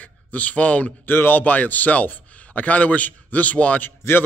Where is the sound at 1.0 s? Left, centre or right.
Left.